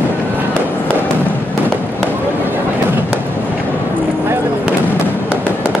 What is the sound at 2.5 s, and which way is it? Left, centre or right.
Fireworks, right.